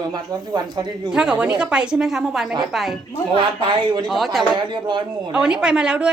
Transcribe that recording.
มาวัดสุวรรณเขาได้อยู่ เท่ากับวันนี้ก็ไปใช่ไหมคะเมื่อวานไม่ได้ไป เมื่อวานไปวันนี้ก็ไป อ๋อแต่ว่า แล้วเรียบร้อยหมด เอาวันนี้ไปมาแล้วด้วย